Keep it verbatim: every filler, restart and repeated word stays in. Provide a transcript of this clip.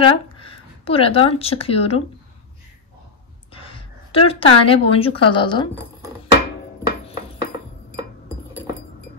Buradan çıkıyorum. dört tane boncuk alalım.